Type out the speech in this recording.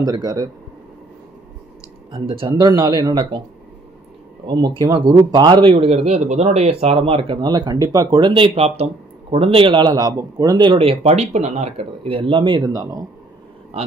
உட்கார்ந்துருக்காரு. அந்த சந்திரனால என்ன நடக்கும்? ரொம்ப முக்கியமாக குரு பார்வை விடுகிறது, அது புதனுடைய சாரமாக இருக்கிறதுனால கண்டிப்பாக குழந்தை பிராப்தம், குழந்தைகளால் லாபம், குழந்தைகளுடைய படிப்பு நல்லா இருக்கிறது, இது எல்லாமே இருந்தாலும்.